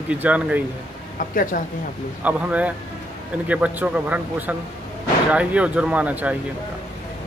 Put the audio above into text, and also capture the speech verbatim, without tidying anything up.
की जान गई है। अब क्या चाहते हैं आप लोग? अब हमें इनके बच्चों का भरण पोषण चाहिए और जुर्माना चाहिए इनका।